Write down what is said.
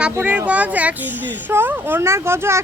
কাপড়ের গজ 100, ওড়নার গজও।